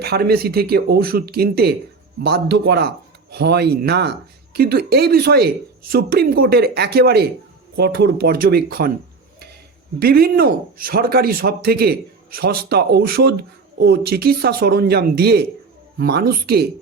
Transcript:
Pharmacy থেকে ঔষধ কিনতে বাধ্য করা হয় না। কিন্তু এই বিষয়ে সুপ্রিম কোর্টের একেবারে কঠোর পর্যবেক্ষণ। বিভিন্ন সরকারি সব থেকে সস্তা ঔষধ ও চিকিৎসা সরঞ্জাম দিয়ে মানুষকে।